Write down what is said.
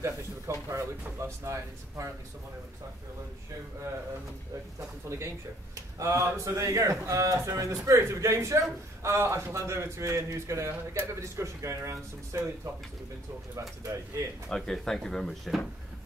Definition of a compere I looked up last night, and it's apparently someone who looks after a load of show contestants on a game show. So there you go. So in the spirit of a game show, I shall hand over to Ian, who's going to get a bit of a discussion going around some salient topics that we've been talking about today. Ian. Okay, thank you very much, Jim.